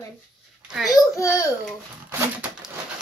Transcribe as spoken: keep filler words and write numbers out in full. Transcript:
All right. Woohoo!